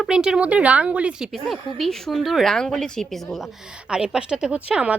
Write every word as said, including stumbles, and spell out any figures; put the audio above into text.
প্রিন্টের মধ্যে rangoli three piece, হ্যাঁ, খুবই সুন্দর রাঙ্গলি থ্রি পিসগুলো। আর এ পাশটাতে হচ্ছে আমাদের।